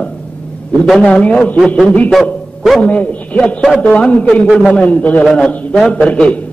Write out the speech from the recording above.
Il demonio si è sentito come schiacciato anche in quel momento della nascita, perché?